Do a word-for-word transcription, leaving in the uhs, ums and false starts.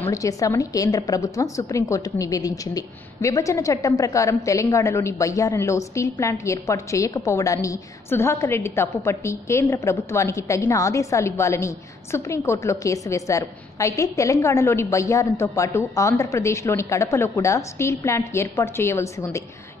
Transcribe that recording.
అమలు చేశామని కేంద్ర ప్రభుత్వం సుప్రీంకోర్టుకు నివేదించింది. విభజన చట్టం ప్రకారం తెలంగాణలోని బయ్యారంలో స్టీల్ ప్లాంట్ ఏర్పాటు చేయకపోవడాన్ని సుధాకర్ రెడ్డి తప్పుపట్టి కేంద్ర ప్రభుత్వానికి తగిన ఆదేశాలివ్వాలని సుప్రీంకోర్టులో కేసు వేశారు. అయితే తెలంగాణలోని బయ్యారంతో పాటు ఆంధ్రప్రదేశ్లోని కడపలో కూడా స్టీల్ ప్లాంట్ ఏర్పాటు చేయవలసి ఉంది.